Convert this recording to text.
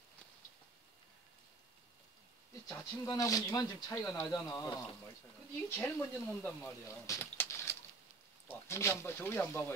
이 자침관하고는 이만큼 차이가 나잖아. 그렇죠. 많이 차이 근데 이게 제일 먼저 나온단 말이야. 봐, 현재 안 봐, 저 위에 안 봐봐.